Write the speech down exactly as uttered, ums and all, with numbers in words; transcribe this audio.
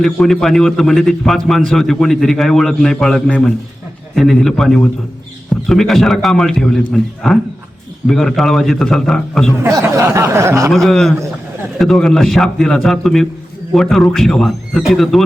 कोणी पाणी होतं म्हणजे ते पाच माणसं होते, कोणीतरी काही ओळख नाही पाळख नाही म्हणजे त्यांनी दिलं पाणी होतं. तुम्ही कशाला कामाला ठेवलेत म्हणजे हा बिगर टाळवाजी तर चालता असो. मग त्या दोघांना शाप दिला, जा तुम्ही वटवृक्ष व्हा. तर तिथं दोन.